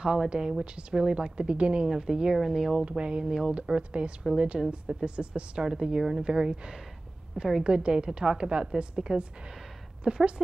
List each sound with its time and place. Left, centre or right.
0.3 s a woman's voice: right
2.3 s a woman's voice: centre
2.8 s a woman's voice: right